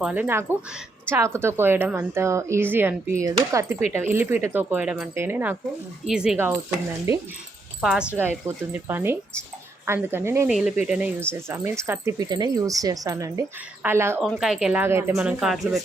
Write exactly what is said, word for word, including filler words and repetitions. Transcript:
నాకు చాకుతో కోయడం అంత ఈజీ అనిపించదు. కత్తిపీట, ఇల్లిపీటతో కోయడం అంటేనే నాకు ఈజీగా అవుతుందండి, ఫాస్ట్గా అయిపోతుంది పని. అందుకని నేను ఇల్లిపీటనే యూజ్ చేస్తాను, మీన్స్ కత్తిపీటనే యూజ్ చేస్తానండి. అలా వంకాయకి ఎలాగైతే మనం కాట్లు.